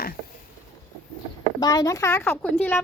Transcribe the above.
บายนะคะ ขอบคุณที่รับ